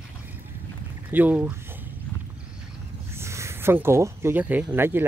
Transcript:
Vô phân cổ, vô giá thể. Hồi nãy chỉ là.